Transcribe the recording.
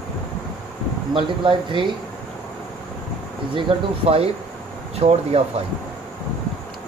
Multiply 3 is equal to 5, छोड़ दिया 5।